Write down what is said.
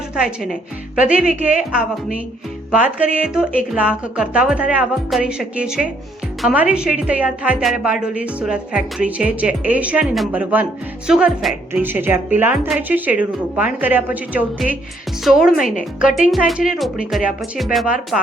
થાય છે ને પ્રતિ વીઘે આવકની વાત કરીએ તો 1 લાખ કરતાં વધારે આવક કરી શકીએ છીએ. અમારી શેરડી તૈયાર થાય ત્યારે બારડોલી સુરત ફેક્ટરી છે, જે એશિયાની number 1 sugar factory છે, જ્યાં પિલાણ થાય છે. શેરડીનું રોપાણ કર્યા પછી 14થી 16 મહિને કટિંગ થાય છે અને રોપણી કર્યા પછી બે વાર પાક.